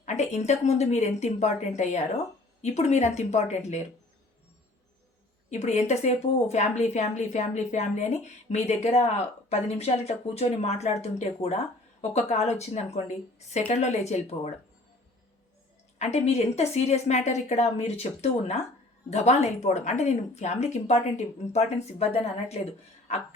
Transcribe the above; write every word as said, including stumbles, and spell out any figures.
అంటే ఇంతకుముందు మీరు ఎంత ఇంపార్టెంట్ అయ్యారో ఇప్పుడు మీరు అంత ఇంపార్టెంట్ లేరు. ఇప్పుడు ఎంతసేపు family family family family అని మీ దగ్గర పది నిమిషాలు ఇట్లా కూర్చొని మాట్లాడుతుంటే కూడా ఒక్క కాల్ వచ్చింది అనుకోండి, సెకండ్లో లేచి వెళ్ళిపోవడం. అంటే మీరు ఎంత సీరియస్ మ్యాటర్ ఇక్కడ మీరు చెప్తూ ఉన్నా గబాల్న వెళ్ళిపోవడం. అంటే నేను ఫ్యామిలీకి ఇంపార్టెంట్ ఇంపార్టెన్స్ ఇవ్వద్దని అనట్లేదు.